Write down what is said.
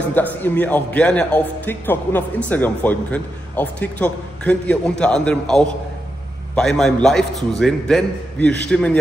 Dass ihr mir auch gerne auf TikTok und auf Instagram folgen könnt. Auf TikTok könnt ihr unter anderem auch bei meinem Live zusehen, denn wir stimmen ja